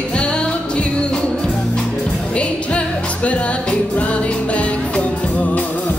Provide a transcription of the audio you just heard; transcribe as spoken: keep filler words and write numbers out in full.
Without you, it hurts, but I'll be running back for more.